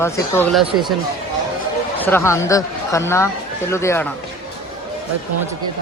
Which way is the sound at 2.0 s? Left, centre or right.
Centre.